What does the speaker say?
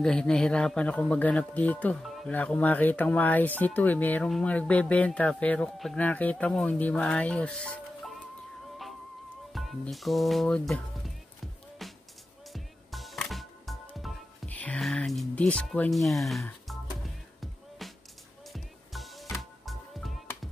Nahirapan ako maghanap dito. Wala akong makitang maayos nito eh. Merong mga nagbebenta pero kapag nakita mo hindi maayos. Likod. Ayan, yung disc niya.